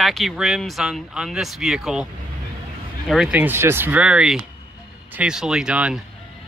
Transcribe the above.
Khaki rims on this vehicle. Everything's just very tastefully done.